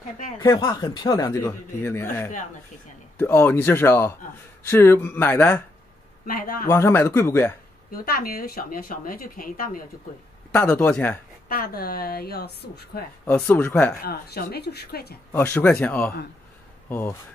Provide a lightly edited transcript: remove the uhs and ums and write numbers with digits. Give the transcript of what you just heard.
开花很漂亮，这个铁线莲，哎，各式各样的铁线莲。对哦，你这是啊，是买的？买的。网上买的贵不贵？有大苗有小苗，小苗就便宜，大苗就贵。大的多少钱？大的要40、50块。哦，40、50块。啊，小苗就10块钱。哦，10块钱啊。哦。